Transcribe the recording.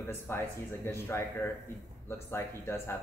Of his fights, he's a good striker. He looks like he does have